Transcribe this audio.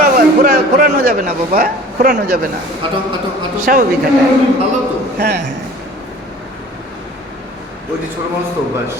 ঘোরানো যাবে না বাবা, ঘোরানো যাবে না। হাঁটো হাঁটো হাঁটো। স্বাভাবিক হাঁটা। ভালো তো। হ্যাঁ হ্যাঁ। ওই যে ছোট মানুষ তো অভ্যাস।